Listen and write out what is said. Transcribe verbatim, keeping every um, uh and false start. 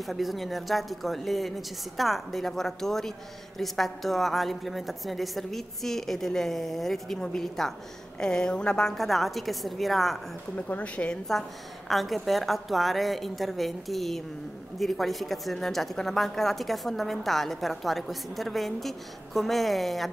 Fabbisogno energetico, le necessità dei lavoratori rispetto all'implementazione dei servizi e delle reti di mobilità. È una banca dati che servirà come conoscenza anche per attuare interventi di riqualificazione energetica. Una banca dati che è fondamentale per attuare questi interventi, come